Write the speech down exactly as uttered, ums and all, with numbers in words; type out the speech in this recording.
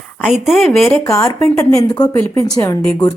అయితే వేరే కార్పెంటర్ని ఎందుకో పిలిపించామండి. గుర్తు.